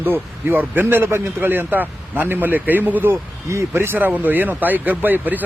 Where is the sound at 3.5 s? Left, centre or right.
Right.